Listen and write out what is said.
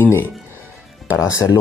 Para hacerlo.